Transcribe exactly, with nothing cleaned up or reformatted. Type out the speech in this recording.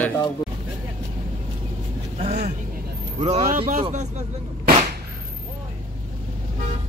बस बस बस।